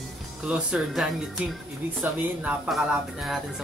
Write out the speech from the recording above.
Closer than you think. Ibig sabihin, napakalapit na natin sa